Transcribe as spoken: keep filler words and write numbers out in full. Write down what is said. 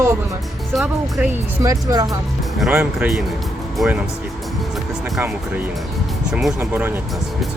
Слава Україні! Смерть ворогам! Героям країни, воїнам світла, захисникам України, що мужньо боронять нас від.